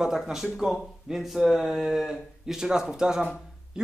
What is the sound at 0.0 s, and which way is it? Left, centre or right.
Speech, centre.